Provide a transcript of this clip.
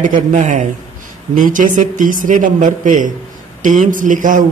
करना है। नीचे से तीसरे नंबर पे टीम्स लिखा हुआ।